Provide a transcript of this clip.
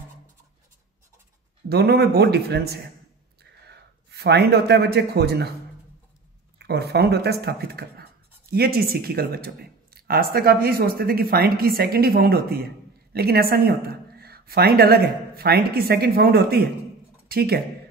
दोनों में बहुत डिफरेंस है। फाइंड होता है बच्चे खोजना और फाउंड होता है स्थापित करना। ये चीज सीखी कल बच्चों ने। आज तक आप यही सोचते थे कि फाइंड की सेकंड ही फाउंड होती है, लेकिन ऐसा नहीं होता। फाइंड अलग है, फाइंड की सेकंड फाउंड होती है, ठीक है।